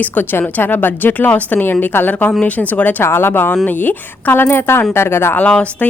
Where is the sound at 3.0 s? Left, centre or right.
Left.